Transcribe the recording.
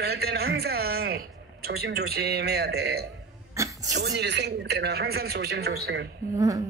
할 때는 항상 조심조심 해야 돼. 좋은 일이 생길 때는 항상 조심조심.